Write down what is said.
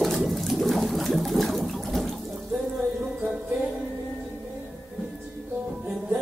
And then I look again. And then.